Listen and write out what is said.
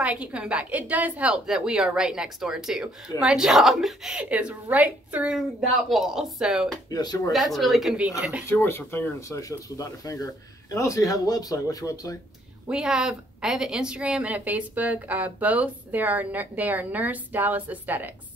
I keep coming back. It does help that we are right next door too. Yeah. My job is right through that wall, so yeah, she works that's really convenient. She works for Finger and Associates with Dr. Finger. And also you have a website. What's your website? I have an Instagram and a Facebook. Both they are Nurse Dallas Aesthetics.